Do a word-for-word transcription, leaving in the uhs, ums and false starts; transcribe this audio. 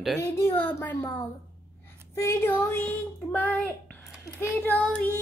Video of my mom. Videoing my videoing.